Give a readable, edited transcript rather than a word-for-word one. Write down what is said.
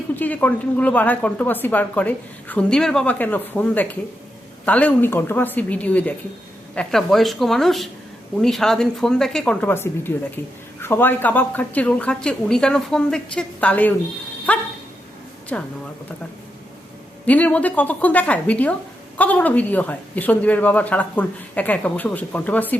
খুঁচিয়ে যে কন্টেন্টগুলো বাড়ায়, কন্ট্রোভার্সি বার করে, সন্দীপের বাবা কেন ফোন দেখে? তাহলে উনি কন্ট্রোভার্সি ভিডিও দেখে। একটা বয়স্ক মানুষ, উনি সারাদিন ফোন দেখে, কন্ট্রোভার্সি ভিডিও দেখে। সবাই কাবাব খাচ্ছে, রোল খাচ্ছে, উনি কেন ফোন দেখছে? তাহলে উনি ফাট জানো আর কোথাকার। দিনের মধ্যে কতক্ষণ দেখায় ভিডিও? কত বড় ভিডিও হয় যে সন্দীপের বাবা সারাক্ষণ একা একা বসে বসে কন্ট্রোভার্সি।